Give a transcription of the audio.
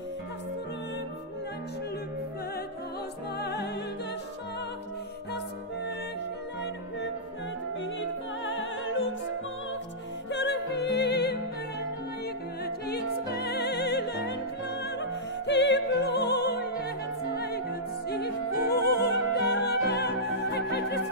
Das Tröpflein schlüpfet aus Waldesschacht, das Bächlein hüpfet mit Wallungsmacht, der Himmel neiget ins Wellenklar, die Bläue zeiget sich wunderbar. Ein heiteres